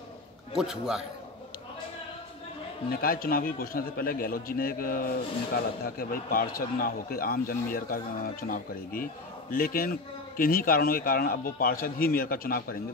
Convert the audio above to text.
कुछ हुआ है। निकाय चुनाव की घोषणा से पहले गहलोत जी ने एक निकाला था कि भाई पार्षद ना होकर आम जन मेयर का चुनाव करेगी, लेकिन किन्हीं कारणों के कारण अब वो पार्षद ही मेयर का चुनाव करेंगे।